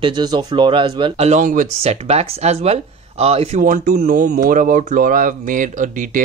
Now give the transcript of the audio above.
Of LoRa as well, along with setbacks as well. If you want to know more about LoRa, I've made a detailed